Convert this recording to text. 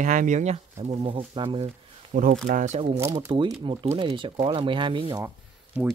12 miếng nhá. Đấy, một hộp là sẽ gồm có một túi này thì sẽ có là 12 miếng nhỏ. Mùi.